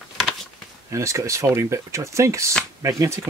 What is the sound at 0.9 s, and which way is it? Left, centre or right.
Speech, right.